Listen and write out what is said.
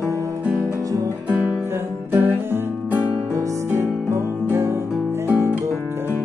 Yo cantaré los que pongan en mi boca.